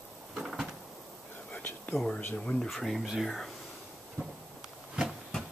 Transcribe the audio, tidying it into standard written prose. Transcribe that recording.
A bunch of doors and window frames here.